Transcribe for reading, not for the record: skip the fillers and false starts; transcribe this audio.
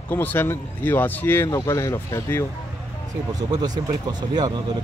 ¿Cómo se han ido haciendo? ¿Cuál es el objetivo? Sí, por supuesto, siempre es consolidar, ¿no?, todo lo